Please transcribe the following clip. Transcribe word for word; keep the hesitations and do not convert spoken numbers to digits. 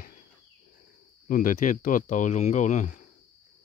Luôn để thiết tua tàu dùng câu nữa.